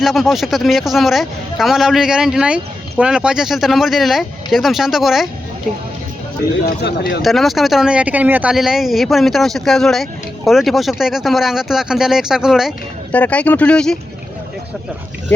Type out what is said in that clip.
पण पाहू शकता तुम्ही, एकच नंबर आहे. कामाला लावलेली गॅरंटी नाही. कोणाला पाहिजे असेल तर नंबर दिलेला आहे. एकदम शांत गोर आहे. ठीक. तर नमस्कार मित्रांनो, या ठिकाणी मी आता आलेला आहे. हे पण मित्रांनो शेतकऱ्या जोड आहे. क्वालिटी पाहू शकता, एकच नंबर आहे. अंगातला खांद्याला एकसारखा जोड आहे. तर काय किंमत ठेवली व्हायची?